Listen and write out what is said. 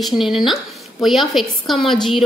என்னன்னா y of x comma 0.